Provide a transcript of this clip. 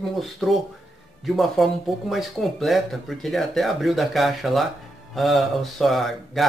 Mostrou de uma forma um pouco mais completa, porque ele até abriu da caixa lá a sua